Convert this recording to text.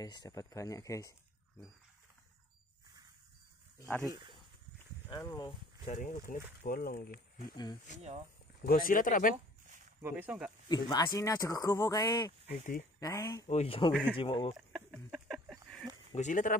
Guys, dapat banyak guys. Aduh. Anu, jaringnya kudune dibolong iki. Heeh. Iya. Nggo silet ra, Ben? Nggo besok enggak? Ih, masine aja kegowo kae. Iki. Kae. Oh iya, nggo cimokku. Nggo silet ra?